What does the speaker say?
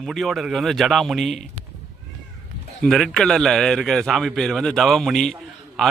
முடியோடு இருக்க வந்து ஜடாமுனி. இந்த ரெட் கலரில் இருக்க சாமி பேர் வந்து தவமுனி.